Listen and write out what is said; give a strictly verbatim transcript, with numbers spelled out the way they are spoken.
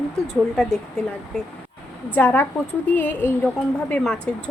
কিন্তু ঝোলটা দেখতে লাগবে। যারা কচু দিয়ে এই রকমভাবে মাছের ঝোল।